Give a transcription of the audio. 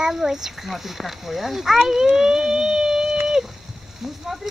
Смотри, какой, а. Ну смотри.